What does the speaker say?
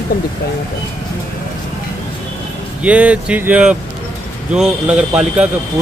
कम दिखता है यहाँ पर। ये चीज़ जो नगर पालिका का।